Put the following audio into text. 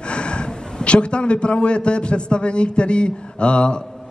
Čochtan vypravuje, to je představení, který